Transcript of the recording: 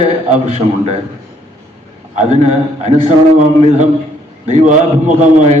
ആവശ്യമുണ്ട്. അതിന് അനുസരണമാം വിധം ദൈവാഭിമുഖമായ.